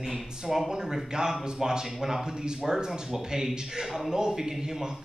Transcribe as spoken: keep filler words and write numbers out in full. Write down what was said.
Need. So I wonder if God was watching when I put these words onto a page. I don't know if he can hear my